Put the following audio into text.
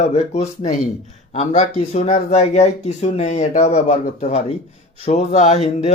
হবে কুছ নেহি। আমরা কিছু নার জায়গায় কিছু নেই এটাও ব্যবহার করতে পারি। সোজা হিন্দি।